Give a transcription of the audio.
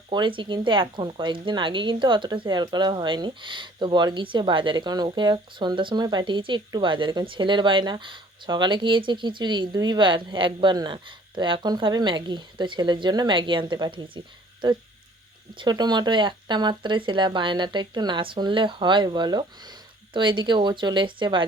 করেছি, কিন্তু এখন কয়েকদিন আগে কিন্তু অতটা শেয়ার করা হয়নি। তো বর গিয়েছে বাজারে, কারণ ওকে সন্ধ্যার সময় পাঠিয়েছি একটু বাজারে, কারণ ছেলের বায়না, সকালে খেয়েছে খিচুড়ি দুইবার, একবার না, তো এখন খাবে ম্যাগি। তো ছেলের জন্য ম্যাগি আনতে পাঠিয়েছি। তো ছোটো মোটো একটা মাত্র ছেলে, বায়নাটা একটু না শুনলে হয় বলো। তো এদিকে ও চলে এসছে।